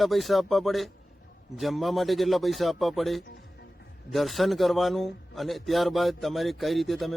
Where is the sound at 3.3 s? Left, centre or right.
Left.